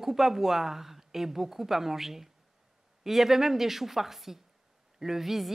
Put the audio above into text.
Beaucoup à boire et beaucoup à manger. Il y avait même des choux farcis. Le vizir.